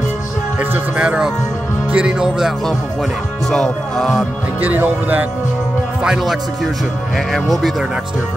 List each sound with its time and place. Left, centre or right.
0.6 s speech: centre
3.4 s speech: centre
4.6 s speech: right
6.0 s speech: centre